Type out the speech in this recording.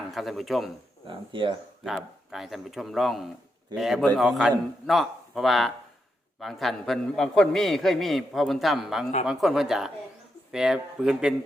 ครับท่านผู้ชม สามเทีย ครับก็ให้ท่านผู้ชมลองแปลเบิ่งเอาคันเนาะเพราะว่า บางท่านเพิ่นบางคนมีเคยมีพอบุญธรรมบางคนเพิ่นจะ แปลปืนเป็น